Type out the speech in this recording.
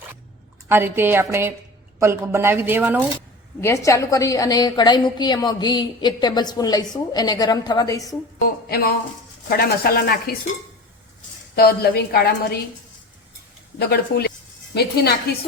આ રીતે આપણે પલ્પ બનાવી દેવાનો. ગેસ ચાલુ કરી અને કઢાઈ મૂકી, એમાં ઘી 1 ટેબલ સ્પૂન લઈશું, એને ગરમ થવા દઈશું. તો એમાં ખડા મસાલા નાખીશું. તજ, લવિંગ, કાળા મરી, દગડફૂલ, મેથી નાખીશું.